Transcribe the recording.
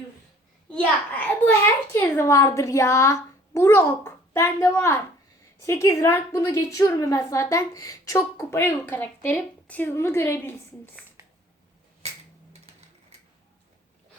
Ya bu herkeste vardır ya. Brock. Bende var. 8 rank, bunu geçiyorum hemen zaten. Çok kupayı bu karakterim. Siz bunu görebilirsiniz.